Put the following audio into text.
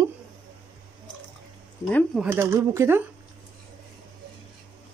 تمام، وهدوبه كده.